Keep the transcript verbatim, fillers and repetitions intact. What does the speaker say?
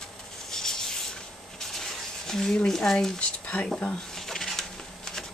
Really aged paper.